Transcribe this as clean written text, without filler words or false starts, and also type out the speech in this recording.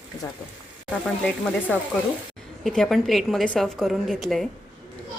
जातो. तर आपण प्लेटमध्ये सर्व करू. इथे आपण प्लेटमध्ये सर्व करून घेतलं आहे.